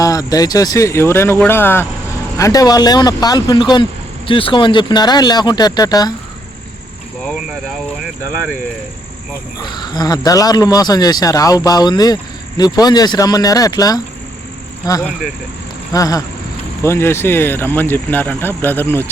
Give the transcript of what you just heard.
దయచేసి ఎవరైనా కూడా అంటే వాళ్ళు ఏమైనా పాలు పిండుకొని తీసుకోమని చెప్పినారా లేకుంటే ఎట్టట? బాగున్నది ఆవు అని దళారి మోసం చేశాడు. దళారులు మోసం చేసినారు. ఆవు బాగుంది, నీకు ఫోన్ చేసి రమ్మన్నారా ఎట్లా? ఫోన్ చేసి. ఆహా, ఫోన్ చేసి రమ్మని చెప్పినారంట బ్రదర్. నువ్వు.